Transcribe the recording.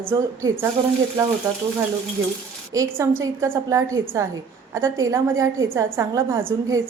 जो ठेचा करून घेतला होता तो घालून घेऊ. 1 चमचा इतकाच आपला हा ठेचा आहे. आता तेलामध्ये हा ठेचा चांगला भाजून घ्यायचा.